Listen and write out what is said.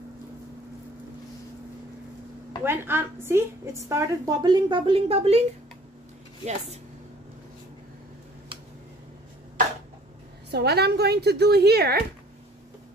When I'm, see, it started bubbling, bubbling, bubbling. Yes. So what I'm going to do here,